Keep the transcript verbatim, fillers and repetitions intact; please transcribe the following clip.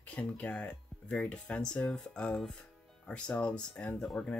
Can get very defensive of ourselves and the organization.